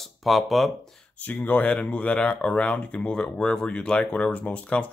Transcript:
Pop up. So you can go ahead and move that around. You can move it wherever you'd like, whatever's most comfortable.